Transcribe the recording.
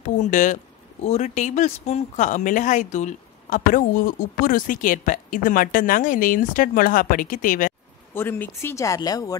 பூண்டு, 1 table spoon மிளகாய் தூள், அப்புறம் உப்பு ருசிக்கேற்ப. இது மட்டும்தாங்க இந்த இன்ஸ்டன்ட் மிளகா பொடிக்கு தேவை. ஒரு மிக்சி ஜாரில்.